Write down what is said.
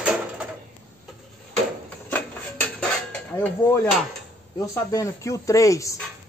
Aí eu vou olhar, eu sabendo que o 3